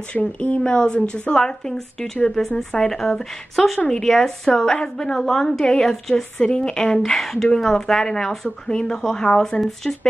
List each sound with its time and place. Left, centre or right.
0.1 s speech: left